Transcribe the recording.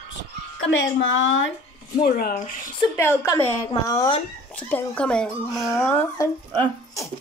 Come here, man. Murrar. Super, come here, man. Super, come here, man.